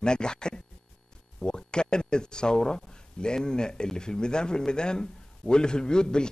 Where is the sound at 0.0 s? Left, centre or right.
Centre.